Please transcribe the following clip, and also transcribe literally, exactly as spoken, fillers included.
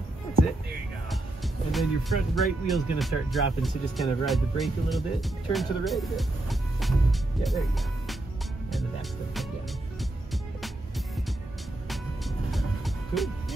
That's it. There you go. And then your front right wheel's gonna start dropping, so just kind of ride the brake a little bit. Turn to the right a bit. Yeah, there you go. And the back's gonna come down. Cool.